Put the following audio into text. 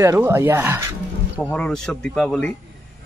আৰু আয়া পোহৰৰ উৎসৱ দীপাৱলী।